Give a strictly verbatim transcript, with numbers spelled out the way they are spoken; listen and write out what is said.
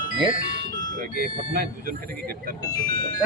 মেয়ের। এই ঘটনায় দুজনকে নাকি গ্রেপ্তার করেছে, দুজন।